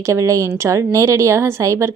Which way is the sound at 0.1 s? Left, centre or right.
Right.